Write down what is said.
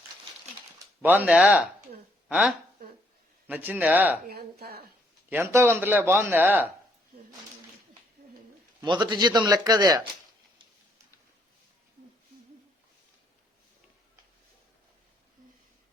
బాగుందా? ఆ? నచ్చిందా? ఎంత? ఎంతో కొంతలే, బాగుందా? మొదటి జీతం లెక్కదే.